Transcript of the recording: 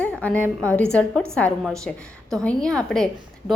અને રિઝલ્ટ પણ સારું મળશે. તો અહીંયા આપણે.